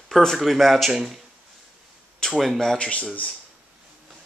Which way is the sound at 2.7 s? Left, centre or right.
Left.